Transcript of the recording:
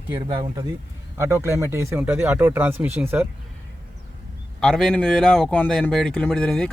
Air bag ఉంటుంది, auto climate AC ఉంటుంది, auto transmission sir. 68,187 kilometre తిరిగింది.